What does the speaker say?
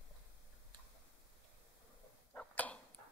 Okay.